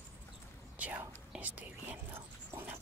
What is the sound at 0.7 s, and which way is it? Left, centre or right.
Whispering, centre.